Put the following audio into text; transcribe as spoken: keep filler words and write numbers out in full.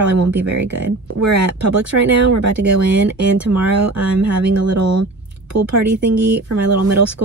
Probably won't be very good. We're at Publix right now. We're about to go in, and tomorrow I'm having a little pool party thingy for my little middle school.